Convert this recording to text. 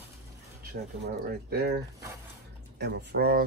Check them out right there. Emma Frost.